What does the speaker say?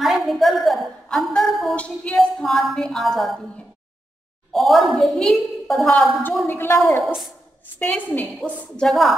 निकलकर अंतरकोशिकीय स्थान में आ जाती हैं और यही पदार्थ जो निकला है उस स्पेस में, उस जगह,